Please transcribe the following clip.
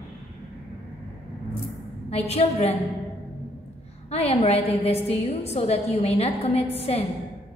My children, I am writing this to you so that you may not commit sin.